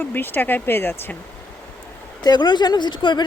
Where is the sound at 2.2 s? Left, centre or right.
Left.